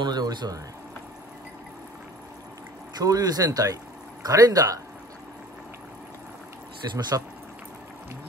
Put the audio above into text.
物でおりそうだね。恐竜戦隊カレンダー。失礼しました。